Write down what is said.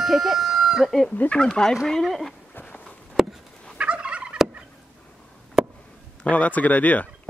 Kick it, but this will vibrate it. Oh, that's a good idea.